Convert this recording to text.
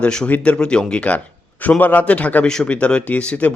শহীদদের প্রতি অঙ্গীকার। সোমবার রাতে ঢাকা বিশ্ববিদ্যালয়ের টিএসসিতে।